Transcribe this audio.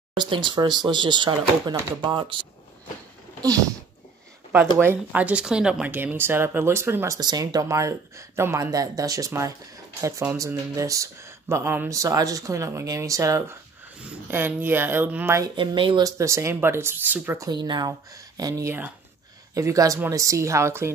First things first, let's just try to open up the box. By the way, I just cleaned up my gaming setup. It looks pretty much the same. Don't mind that. That's just my headphones and then this. But so I just cleaned up my gaming setup. And yeah, it may look the same, but it's super clean now. And yeah, if you guys want to see how I clean